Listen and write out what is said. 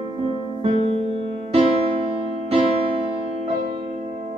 (no speech)